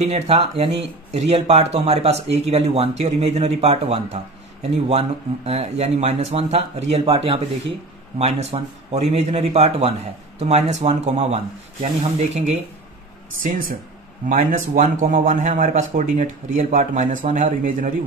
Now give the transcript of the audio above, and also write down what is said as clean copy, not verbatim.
Coordinate था, यानी real part तो हमारे पास ए की वैल्यू 1 थी और इमेजिनरी पार्ट 1 था, यानी 1 यानी -1 था। रियल पार्ट यहाँ पे देखिए -1 और इमेजिनरी पार्ट 1 है, तो -1, 1, यानी हम देखेंगे सिंस -1, 1 है हमारे पास coordinate, real part -1 है और इमेजिनरी।